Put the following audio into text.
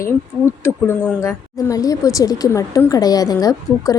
பூத்து குலுங்குங்க. இந்த மல்லிகைப்பூ செடிக்கு மட்டும் கிடையாதுங்க, பூக்கிற.